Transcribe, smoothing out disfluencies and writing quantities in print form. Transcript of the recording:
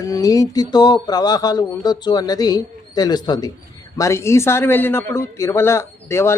నీటితో ప్రవాహాలు ఉండొచ్చు అన్నది తెలుస్తుంది. మరి ఈసారి వెళ్ళినప్పుడు తిరుమల దేవాలయం.